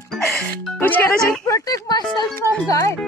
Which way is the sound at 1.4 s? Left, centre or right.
Left.